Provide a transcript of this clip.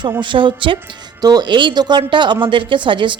সমস্যা হচ্ছে। তো এই দোকানটা আমাদেরকে সাজেস্ট।